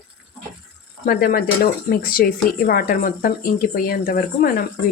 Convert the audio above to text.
మధ్య మధ్యలో మిక్స్ చేసి ఈ వాటర్ మొత్తం ఇంకిపోయేంత వరకు మనం.